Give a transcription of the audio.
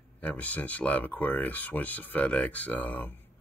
Ever since LabAquaria switched to FedEx,